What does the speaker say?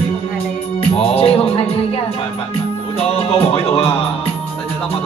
冇。最紅係你嘅。唔係唔係，好多歌王喺度啊，細細粒啊。